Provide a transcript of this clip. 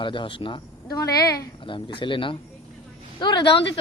দেখাস না। তোমারে। আর আমি কি ছেলে না? তোরে দাও দিত।